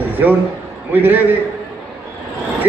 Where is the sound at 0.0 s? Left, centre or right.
Right.